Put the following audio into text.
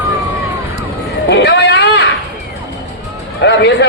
ఏమయ్యా? అలా మీసాలు.